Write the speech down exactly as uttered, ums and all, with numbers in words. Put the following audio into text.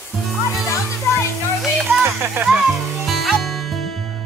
Dude, that was a pretty gnarly.